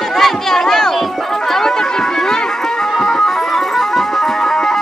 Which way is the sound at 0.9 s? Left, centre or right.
Centre.